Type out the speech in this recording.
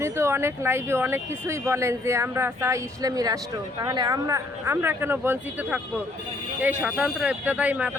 উনি তো অনেক লাইভে অনেক কিছুই বলেন যে আমরা চাই ইসলামী রাষ্ট্র, তাহলে আমরা কেন বঞ্চিত থাকবো? এই স্বতন্ত্র ইবতেদায়ী।